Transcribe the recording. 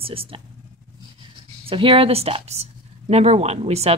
System. So here are the steps. Number one, we sub